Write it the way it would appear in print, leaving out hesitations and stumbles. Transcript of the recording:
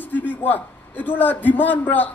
Dibi koa, etu la demand pra.